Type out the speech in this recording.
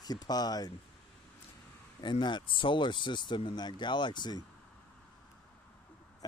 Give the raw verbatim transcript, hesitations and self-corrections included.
Occupied in that solar system, in that galaxy.